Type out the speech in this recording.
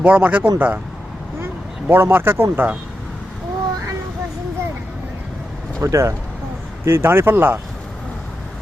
বড় মার্কা কোনটা? বড় মার্কা কোনটা? ওইটা কি দাঁড়িপাল্লা?